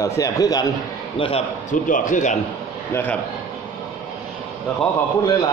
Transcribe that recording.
แซ่บคือกันนะครับ สุดยอดคือกันนะครับ ก็ขอขอบคุณหลายๆ